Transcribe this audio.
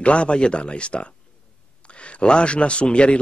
Glava 11. Lažna su mjerila.